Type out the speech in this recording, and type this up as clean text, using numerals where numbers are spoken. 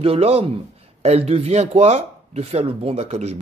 De l'homme, elle devient quoi? De faire le bon d'Akadosh.